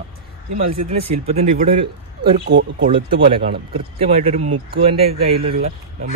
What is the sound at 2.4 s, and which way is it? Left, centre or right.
Speech, right.